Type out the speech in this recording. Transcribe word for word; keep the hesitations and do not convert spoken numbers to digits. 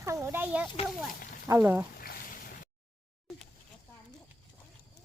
ของหนูได้เยอะด้วย เอาเหรอ